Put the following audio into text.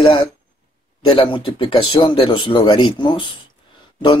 De la multiplicación de los logaritmos, donde